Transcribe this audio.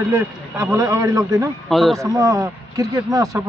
आफूलाई अगाडि लग्दैन तबसम्म क्रिकेटमा सफल।